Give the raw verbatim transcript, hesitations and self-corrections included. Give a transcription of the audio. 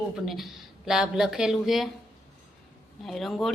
શુભ ને લાભ લખેલું છે. રંગોળી.